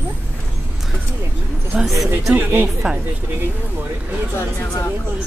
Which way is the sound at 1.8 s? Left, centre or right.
Centre.